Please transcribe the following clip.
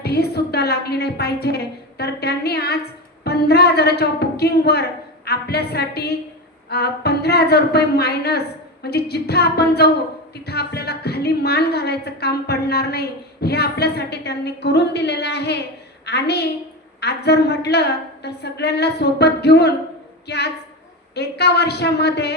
ठेस सुद्धा लागली नाही पाहिजे. तर त्यांनी आज 15,000च्या बुकिंगवर आपल्यासाठी 15,000 रुपये मायनस, म्हणजे जिथं आपण जाऊ तिथं आपल्याला खाली मान घालायचं काम पडणार नाही, हे आपल्यासाठी त्यांनी करून दिलेलं आहे. आणि आज जर म्हटलं तर सगळ्यांना सोबत घेऊन की आज एका वर्षामध्ये.